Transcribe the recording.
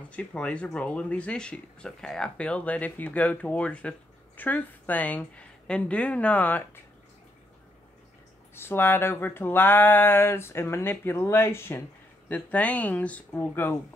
She plays a role in these issues, okay? I feel that if you go towards the truth thing and do not slide over to lies and manipulation, that things will go